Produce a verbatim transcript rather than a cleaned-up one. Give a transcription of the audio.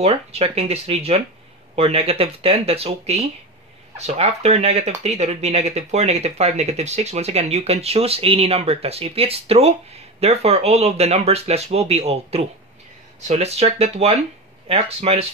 Checking this region, or negative ten, that's okay. So after negative three, that would be negative four, negative five, negative six. Once again, you can choose any number, class. If it's true, therefore all of the numbers, class, will be all true. So let's check that one. X minus